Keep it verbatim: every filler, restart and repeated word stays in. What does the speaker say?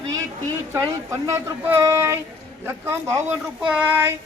वीस, तीस, चाळीस, पन्नास रुपये, एकावन्न, बावन्न रुपये.